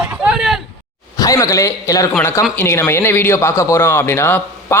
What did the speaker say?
Hi மக்களே, எல்லாருக்கும் வணக்கம். இன்றைக்கி நம்ம என்ன வீடியோ பார்க்க போகிறோம் அப்படின்னா,